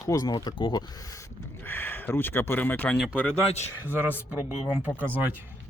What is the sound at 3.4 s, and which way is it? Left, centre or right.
Speech, right.